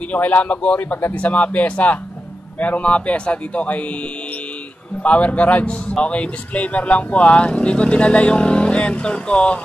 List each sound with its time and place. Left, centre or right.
0.1 s a man's voice: left
5.0 s a man's voice: left